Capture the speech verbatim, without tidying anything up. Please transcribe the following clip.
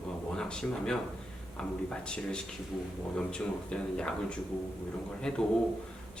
워낙 심하면 아무리 마취를 시키고 뭐 염증을 억제하는 약을 주고 뭐 이런 걸 해도.